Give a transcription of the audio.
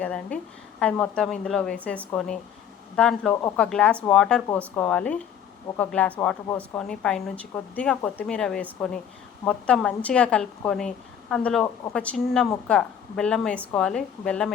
కదండి, అది మొత్తం ఇందులో వేసేసుకొని దాంట్లో ఒక గ్లాస్ వాటర్ పోసుకోవాలి. ఒక గ్లాస్ వాటర్ పోసుకొని పైనుంచి కొద్దిగా కొత్తిమీర వేసుకొని మొత్తం మంచిగా కలుపుకొని అందులో ఒక చిన్న ముక్క బెల్లం వేసుకోవాలి. బెల్లం.